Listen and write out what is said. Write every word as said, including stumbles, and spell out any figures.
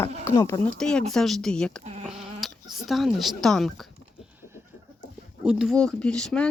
Так, Кнопа, ну ти як завжди, як станеш танк. Удвох більш-менш.